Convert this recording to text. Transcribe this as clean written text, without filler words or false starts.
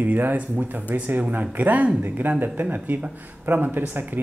Atividades muitas vezes é uma grande, grande alternativa para manter essa criança.